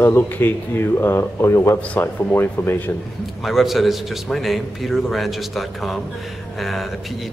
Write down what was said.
Locate you on your website for more information? My website is just my name, peterlerangis.com, Peter.